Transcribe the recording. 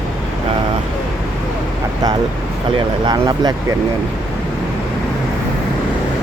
อัตราเขาเรียกอะไรร้านรับแลกเปลี่ยนเงิน